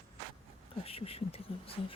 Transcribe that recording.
Kościół Świętego Józefa.